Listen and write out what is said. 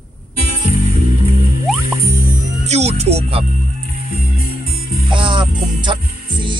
YouTube ครับ ภาพคมชัดสี